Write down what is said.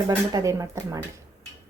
ಬಂದ್ಬಿಟ್ಟು ಅದೇನು ಮಾಡ್ತಾರೆ ಮಾಡಿ.